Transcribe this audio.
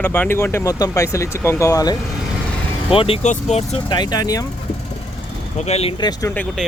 ఇక్కడ బండి కొంటే మొత్తం పైసలు ఇచ్చి కొనుక్కోవాలి. Ford eco sports titanium. ఒకవేళ ఇంట్రెస్ట్ ఉంటే కూడా.